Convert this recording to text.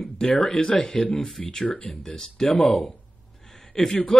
There is a hidden feature in this demo. If you click